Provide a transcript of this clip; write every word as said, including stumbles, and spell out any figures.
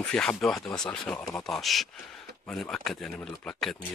في حبة واحدة بس ألفين وأربعتعش، ماني مأكد يعني من البلاكات. مية.